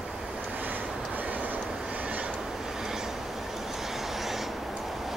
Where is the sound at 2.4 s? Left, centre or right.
Centre.